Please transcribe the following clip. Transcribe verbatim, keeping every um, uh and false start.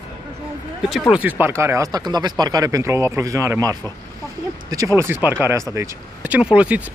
De ce folosiți parcarea asta când aveți parcare pentru o aprovizionare marfă? De ce folosiți parcarea asta de aici? De ce nu folosiți